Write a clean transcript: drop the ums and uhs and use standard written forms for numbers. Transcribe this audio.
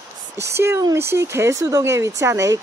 시흥시 계수동에 위치한 A.